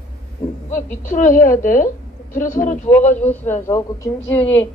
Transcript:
왜 밑으로 해야 돼? 둘이 서로 좋아가지고 했으면서 그 김지훈이.